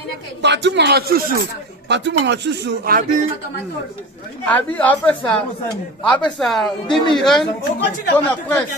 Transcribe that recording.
Patu Mangasusu, Patu Mangasusu abi apesa 10 000 rand mpona presse.